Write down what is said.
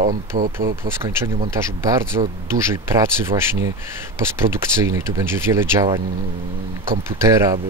On po skończeniu montażu bardzo dużej pracy właśnie postprodukcyjnej, tu będzie wiele działań komputera.